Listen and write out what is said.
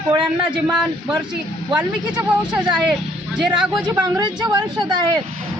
कोळ्यांना जे महर्षी वाल्मिकीचे वंशज आहेत, जे राघोजी भांगरेंचे वंशज आहेत.